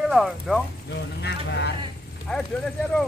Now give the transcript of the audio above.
Lho, dong. Yo nengah, Bar. Ayo dene sero.